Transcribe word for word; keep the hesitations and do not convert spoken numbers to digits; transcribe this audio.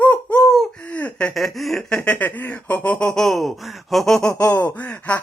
Ho ho ho ho ho ho.